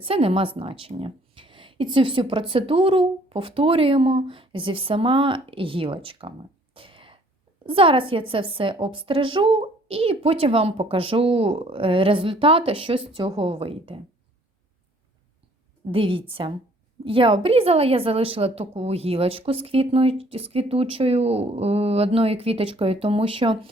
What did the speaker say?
Це нема значення. І цю всю процедуру повторюємо зі всіма гілочками. Зараз я це все обстрижу і потім вам покажу результат, що з цього вийде. Дивіться, я обрізала, я залишила таку гілочку з квітучою одною квіточкою, тому що